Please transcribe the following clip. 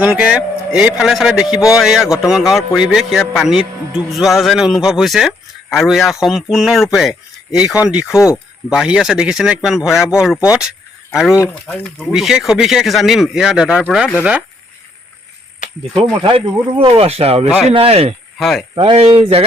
আপোনালোকে এইফালে চালে দেখিব এয়া গটঙা গাঁৱৰ পৰিৱেশ, এয়া পানীত ডুব যোৱা যেন অনুভৱ হৈছে। আৰু এয়া সম্পূৰ্ণৰূপে এইখন দিখৌ বাঢ়ি আছে, দেখিছেনে কিমান ভয়াৱহ ৰূপত। আৰু বিশেষ সবিশেষ জানিম এয়া দাদাৰ পৰা। দাদা, দিখৌ মথাউৰি ডুবু ডুবু অৱস্থা, বেছি নাই। প্ৰায় জেগা।